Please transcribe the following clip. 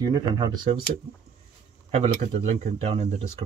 Unit and how to service it, have a look at the link down in the description.